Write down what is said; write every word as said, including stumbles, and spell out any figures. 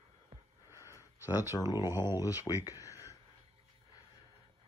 So that's our little haul this week.